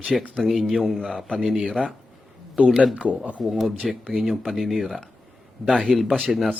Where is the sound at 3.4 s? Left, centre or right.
Centre.